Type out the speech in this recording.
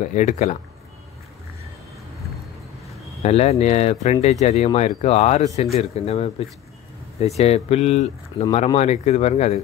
எடுக்கலாம். நல்ல ஃப்ரண்டேஜ் அதிகமாக இருக்குது. 6 சென்ட் இருக்குது. நம்ம இப்போ பில் இந்த மரமாக நிற்குது பாருங்கள், அது.